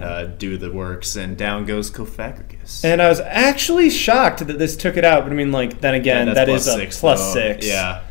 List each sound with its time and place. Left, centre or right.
0.0 s speech: centre